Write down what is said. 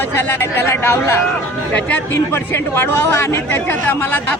त्याला डावला, त्याच्यात 3% वाढवावा आणि त्याच्यात आम्हाला 10.